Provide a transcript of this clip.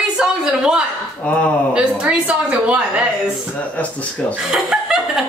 Three songs in one. Oh. There's three songs in one. That's disgusting.